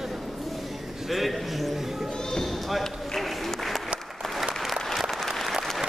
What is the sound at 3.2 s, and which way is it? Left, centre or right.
Applause, centre.